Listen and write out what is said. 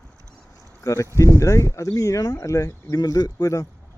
Correct. അത് മീനാണോ അല്ലേ? ഇതിമലത് പോയതാ.